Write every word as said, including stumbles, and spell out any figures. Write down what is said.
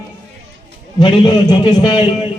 વડીલો જ્યોતિષભાઈ.